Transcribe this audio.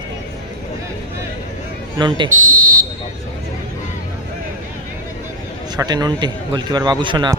নন্টে শটে নন্টে, গোলকিপার বাবুসোনা।